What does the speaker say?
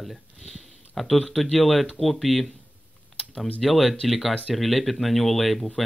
А тот, кто делает копии, там сделает телекастер и лепит на него лейбу.